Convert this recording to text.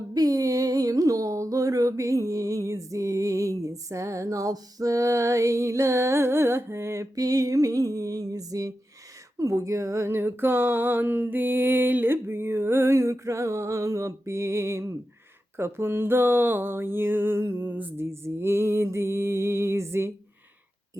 Rabbim ne olur bizi sen affeyle hepimizi. Bugün kandil büyük Rabbim, kapındayız dizi dizi.